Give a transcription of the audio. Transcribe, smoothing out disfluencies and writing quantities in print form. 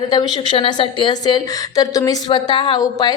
गावी शिक्षणासाठी असेल तर तुम्ही स्वतः हा उपाय.